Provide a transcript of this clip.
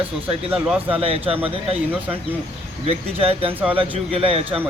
सोसायटीला loss झाला याच्यामध्ये. काही इनोसंट व्यक्ती जे आहेत त्यांचावाला जीव गेला याच्यामध्ये.